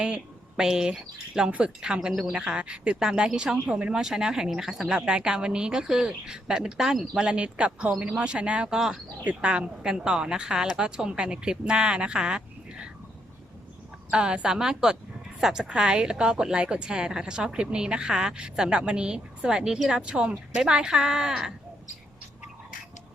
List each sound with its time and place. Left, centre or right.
0.0 s a woman's voice: centre
1.5 s a woman's voice: right
1.8 s a woman's voice: centre
7.2 s a woman's voice: right
14.1 s a woman's voice: right